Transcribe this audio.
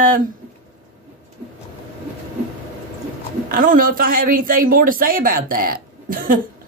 I don't know if I have anything more to say about that.